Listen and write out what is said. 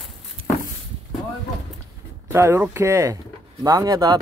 자, 요렇게 망에다.